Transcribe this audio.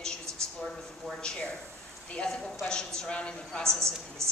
Issues explored with the board chair. The ethical questions surrounding the process of the